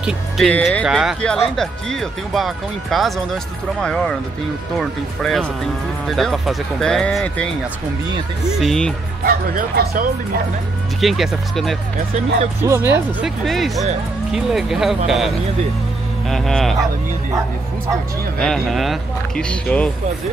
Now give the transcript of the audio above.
Quer indicar? Tem, porque além daqui, eu tenho um barracão em casa onde é uma estrutura maior, onde tem o torno, tem fresa, tem tudo, entendeu? Dá pra fazer completo. Tem, as combinhas, tem. Sim. O projeto social é o limite, né? De quem que é essa Fusconeta? Essa é minha, eu fiz. Sua mesmo? Você que fez? É. Que legal, cara. Minha de Fusca eu tinha, velhinho. Aham, que show.